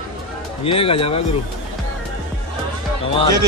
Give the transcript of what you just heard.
ये गजब है गुरु, कमाल।